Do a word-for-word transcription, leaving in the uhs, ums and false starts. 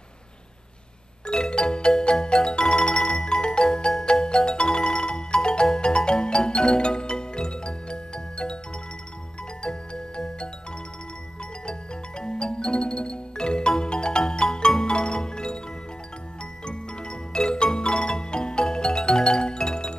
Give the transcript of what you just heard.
(no speech)